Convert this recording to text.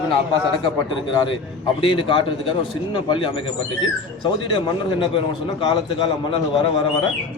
Abbas அடக்கப்பட்டிருக்கிறாரு அப்படின்னு காட்டுறதுக்காக ஒரு சின்ன பள்ளி அமைக்கப்பட்டுச்சு. சவுதியுடைய மன்னர்கள் என்ன பண்ணுவாங்கன்னு சொன்னால், காலத்துக்கால மன்னர்கள் வர வர வர